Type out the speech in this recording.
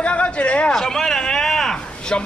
刚刚一个啊，上尾两个啊，上。